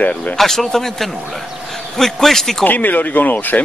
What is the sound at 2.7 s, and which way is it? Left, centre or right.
Speech, left.